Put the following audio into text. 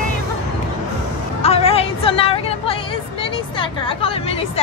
All right, so now we're gonna play is Mini Stacker. I call it Mini Stacker.